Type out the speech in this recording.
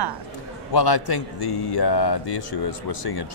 Well, I think the issue is we're seeing a